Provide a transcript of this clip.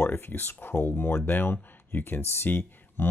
Or if you scroll more down, you can see